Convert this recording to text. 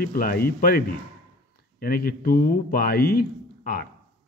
Multiply परिधि यानी कि 2 पाई आर.